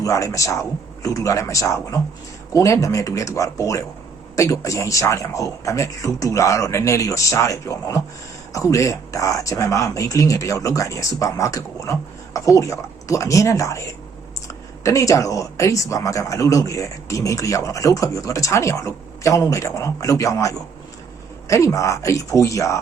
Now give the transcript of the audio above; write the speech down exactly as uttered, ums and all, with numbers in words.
တာလည်းမရှားဘူးလူတူတာလည်းမရှားဘူးနော်ကိုနဲ့နာမည်တူတဲ့သူကတော့ပေါတယ်ပေါ့။သိပ်တော့အရမ်းရှားနေမှာမဟုတ်ဒါပေမဲ့လူတူတာကတော့နည်းနည်းလေးတော့ရှားတယ်ပြောမှာနော်အခုလေဒါဂျပန်မှာ မိန်းကလေးငယ်တယောက်လုပ်ကိုင်နေတဲ့စူပါမားကတ်ကိုပေါ့နော်အဖိုးတယောက်ကသူကအမြဲတမ်းလာတယ်တနေ့ကျတော့အဲ့ဒီစူပါမားကတ်မှာအလုပ်လုပ်နေတဲ့ဒီ မိန်းကလေးကပေါ့နော်အလုပ်ထွက်ပြီးတော့သူကတခြားနေရာမှာအလုပ်ပြောင်းလုပ်လိုက်တာပေါ့နော်အလုပ်ပြောင်းသွားပြီပေါ့။အဲ့ဒီမှာအဲ့ဒီအဖိုးကြီးက။